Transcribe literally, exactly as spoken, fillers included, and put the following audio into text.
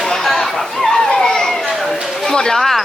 หมดแล้วค่ะ